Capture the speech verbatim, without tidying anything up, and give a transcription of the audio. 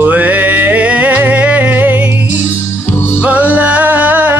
Ways for love.